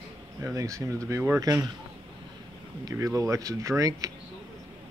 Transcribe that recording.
Everything seems to be working. I'll give you a little extra drink.